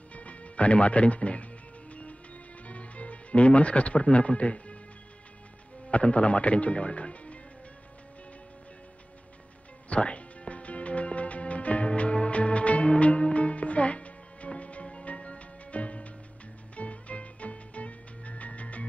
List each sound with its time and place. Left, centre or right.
0.1 s music: left
5.9 s speech: left
9.8 s music: left